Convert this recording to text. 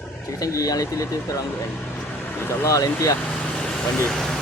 Canggih-canggih yang latest-latest sekarang kot kan. InsyaAllah nanti lah. One day.